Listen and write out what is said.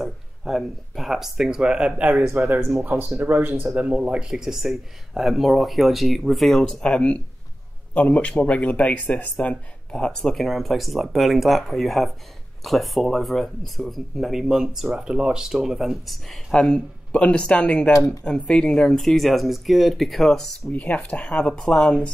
So perhaps things where areas where there is more constant erosion, so they're more likely to see more archaeology revealed on a much more regular basis than perhaps looking around places like Birling Gap, where you have cliff fall over sort of many months or after large storm events. But understanding them and feeding their enthusiasm is good because we have to have a plan.